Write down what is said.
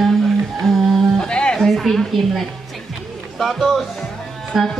Waving Kimlek. Status. Status.